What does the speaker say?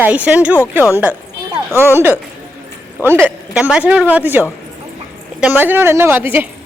ലൈസൻസും ഒക്കെ ഉണ്ട്. ആ, ഉണ്ട് ഉണ്ട്. ടെമ്പാച്ചനോട് പ്രാർത്ഥിച്ചോ? ടെമ്പാച്ചനോട് എന്നാ പ്രാർത്ഥിച്ചേ?